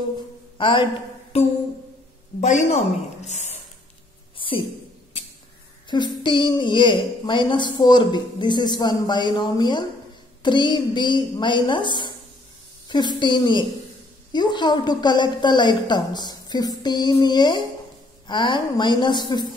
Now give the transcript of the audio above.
Add two binomials. See, 15a minus 4b, this is one binomial, 3b minus 15a. You have to collect the like terms, 15a and minus 15.